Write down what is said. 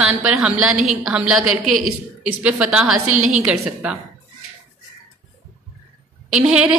पर हमला करके इस पे फ़तह हासिल नहीं कर सकता। इन्हें।